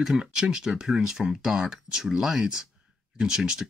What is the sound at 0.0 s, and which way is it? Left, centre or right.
Speech, centre.